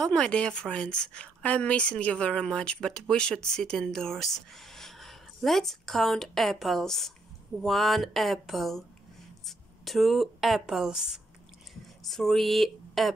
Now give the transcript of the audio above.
Oh, my dear friends, I am missing you very much, but we should sit indoors. Let's count apples. 1 apple, 2 apples, 3 apples.